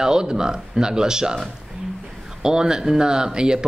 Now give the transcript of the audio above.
Odmah naglašavam. On nam je.